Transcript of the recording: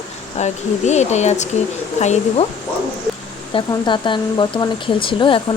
আর ঘি দিয়ে এটাই আজকে খাইয়ে দিব। এখন তাতান বর্তমানে খেলছিল, এখন।